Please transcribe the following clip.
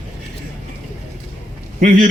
When he